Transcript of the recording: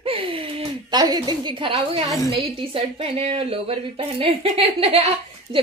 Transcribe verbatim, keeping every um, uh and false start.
तबीयत इनकी खराब हो गई। आज नई टी शर्ट पहने और लोअर भी पहने नया। जब।